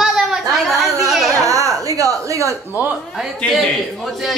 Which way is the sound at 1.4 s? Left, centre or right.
Right.